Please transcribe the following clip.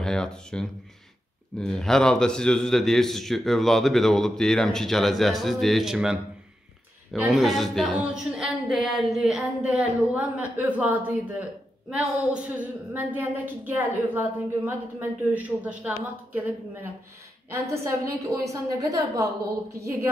Həyat üçün. Hər halda siz özünüz də deyirsiniz ki, övladı belə olub, deyirəm ki, gələcəksiniz, deyir ki, mən onu özünüz deyin. Onun üçün ən dəyərli, ən dəyərli olan mən övladı idi. Mən o sözü, mən deyəndə ki, gəl övladını görməyə, dedi, mən döyüş yoldaşlarımı atıb gələ bilmərəm. Yəni təsəvvür edin ki, o insan nə qədər bağlı olub ki, yeganə.